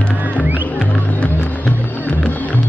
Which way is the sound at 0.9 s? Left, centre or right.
Left.